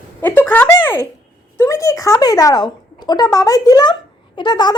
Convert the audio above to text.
একটু খাবে? তুমি কি খাবে? দাঁড়াও, ওটা বাবাই দিলাম, এটা দাদা।